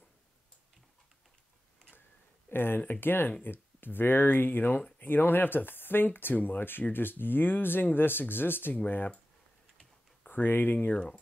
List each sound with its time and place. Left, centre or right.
2.5 s speech: left
10.2 s speech: left